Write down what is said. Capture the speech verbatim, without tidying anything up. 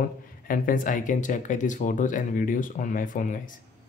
And friends, I can check these photos and videos on my phone guys.